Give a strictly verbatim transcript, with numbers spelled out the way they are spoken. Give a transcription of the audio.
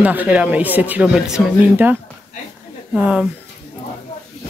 ნახე რამე ისეთი, რომელიც მე მინდა. აა.